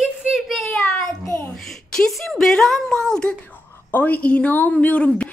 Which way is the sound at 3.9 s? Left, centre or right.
Left.